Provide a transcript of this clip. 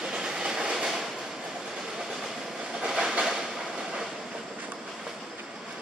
(no speech)